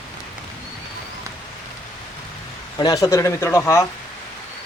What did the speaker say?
आणि अशा तऱ्हेने मित्रांनो हा.